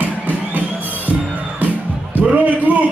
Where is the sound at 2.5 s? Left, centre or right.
Right.